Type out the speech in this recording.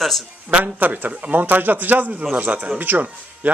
Ben tabii montajlatacağız biz bunları zaten. Birçoğunu.